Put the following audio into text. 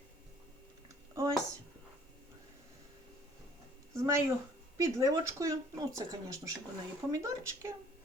Ось. З моєю підливочкою. Ну, це, звісно, ще до неї помідорчики.